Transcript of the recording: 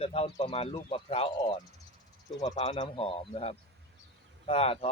จะเท่าประมาณลูกมะพร้าวอ่อน ลูกมะพร้าวน้ำหอมนะครับ ถ้าท้